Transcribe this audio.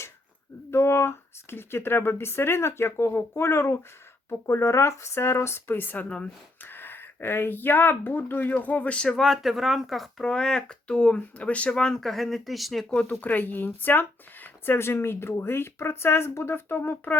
До скільки треба бісеринок, якого кольору, по кольорах все розписано. Я буду його вишивати в рамках проекту "Вишиванка. Генетичний код українця". Це вже мій другий процес буде в тому проєкті.